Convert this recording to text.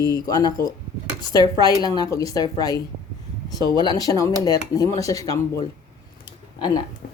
Kuan ako, stir fry lang nako, gi stir fry. So wala na siya na omelette, nahimo na siya scramble. Ana.